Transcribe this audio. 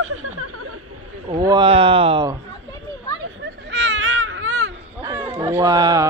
Wow. Wow.